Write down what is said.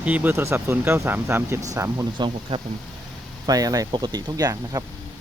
ที่เบอร์โทรศัพท์ 0933736126 ครับผม ไฟอะไรปกติทุกอย่างนะครับ